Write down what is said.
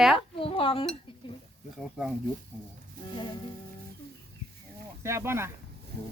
แล้ว ปูพอง คือเขาสั่งหยุด แซ่บบ่น่ะ